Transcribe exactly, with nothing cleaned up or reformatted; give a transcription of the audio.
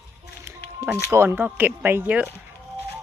วันก่อนก็เก็บไปเยอะ